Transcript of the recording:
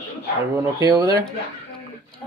Everyone okay over there? Yeah.